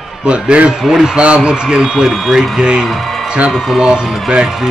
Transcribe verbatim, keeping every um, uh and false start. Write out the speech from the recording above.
But there's forty-five. Once again, he played a great game. Tackle for loss in the backfield.